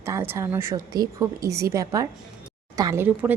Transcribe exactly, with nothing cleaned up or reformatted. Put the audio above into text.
তাল ছাড়ানো সত্যিই খুব ইজি ব্যাপার। তালের উপরে।